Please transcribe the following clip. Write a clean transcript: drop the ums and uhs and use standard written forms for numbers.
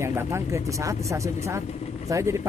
Yang datang ke Cisaat, stasiun Cisaat. Saya jadi